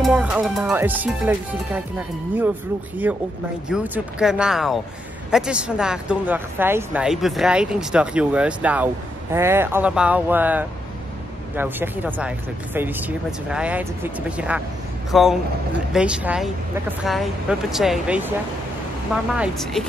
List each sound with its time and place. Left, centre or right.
0.0 s a woman's voice: centre
19.3 s a woman's voice: centre